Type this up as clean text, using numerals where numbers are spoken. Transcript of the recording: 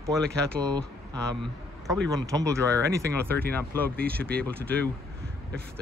Boil a kettle, probably run a tumble dryer, anything on a 13 amp plug, these should be able to do. If